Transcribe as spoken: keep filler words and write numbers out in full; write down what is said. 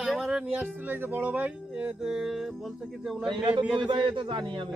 আমারে নিয়ে আসছিল এই যে বড় ভাই, বলছে কি যে ওনার মেয়ে বিয়ে তো জানি আমি।